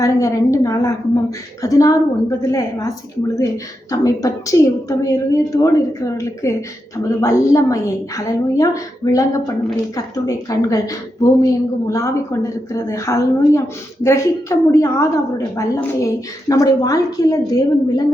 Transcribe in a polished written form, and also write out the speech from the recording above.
பாருங்க, 2 நாளாகமம் 16:9 வாசிக்கும் பொழுது, தம்மை பற்றி உத்தம இருதயத்தோடு இருக்கிறவர்களுக்கு தமது வல்லமையை ஹல்லேலூயா விளங்க பண்ணும்படி கர்த்தருடைய கண்கள் பூமி எங்கும் உலாவிக் கொண்டிருக்கிறது. ஹல்லேலூயா. கிரகிக்க முடியாத அவருடைய வல்லமையை நம்முடைய வாழ்க்கையில தேவன் விளங்க.